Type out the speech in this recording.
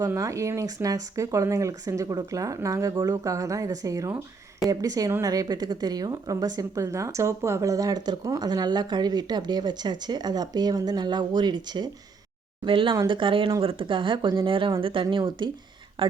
தான் ஈவினிங் ஸ்நாக்ஸ்க்கு குழந்தைங்களுக்கு செஞ்சு கொடுக்கலாம். நாங்கள் கொலுவுக்காக தான் இதை செய்கிறோம். எப்படி செய்யணும்னு நிறைய பேர்த்துக்கு தெரியும். ரொம்ப சிம்பிள் தான். சோப்பு அவ்வளோதான் எடுத்திருக்கோம். அதை நல்லா கழுவிட்டு அப்படியே வச்சாச்சு. அது அப்பயே வந்து நல்லா ஊறிடுச்சு. வெல்லம் வந்து கரையணுங்கிறதுக்காக கொஞ்சம் நேரம் வந்து தண்ணி ஊற்றி.